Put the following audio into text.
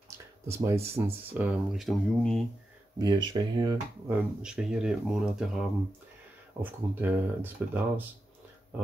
Dass meistens Richtung Juni wir schwächere Monate haben aufgrund des Bedarfs.